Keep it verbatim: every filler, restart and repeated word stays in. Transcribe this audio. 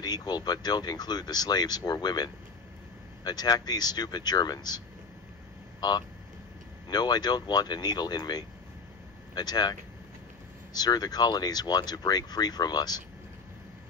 Equal, but don't include the slaves or women. Attack these stupid Germans. Ah. No, I don't want a needle in me. Attack. Sir, the colonies want to break free from us.